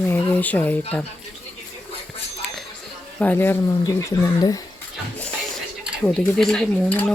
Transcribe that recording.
ഏകദേശമായിട്ടാണ് പാല് കറന്നുകൊണ്ടിരിക്കുന്നുണ്ട്. കൊതുക് തിരികെ മൂന്നെണ്ണം.